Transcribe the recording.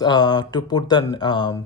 To put the